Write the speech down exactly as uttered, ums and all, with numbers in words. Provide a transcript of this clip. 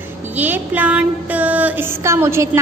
ये प्लांट इसका मुझे इतना।